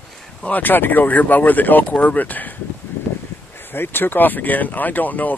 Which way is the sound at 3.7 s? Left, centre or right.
Left.